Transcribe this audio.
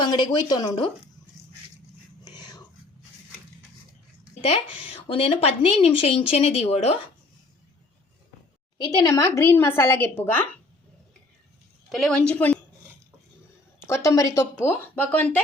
ಅಂಗಡಿಗೆ ಒಯ್ತೊನುಂಡು. ಇತ್ತೆ ಒಂದೇನು 15 ನಿಮಿಷ ಇಂಚೆನೆ ದೀವೋಡು. ಇತ್ತೆ ನಮ್ಮ ಗ್ರೀನ್ ಮಸಾಲ ಗೆಪ್ಪುಗ. ತೊಲೆ ಒಂಜಿ ಪುಂಡಿ ಕೊತ್ತಂಬರಿ ತೊಪ್ಪು ಬೊಕ.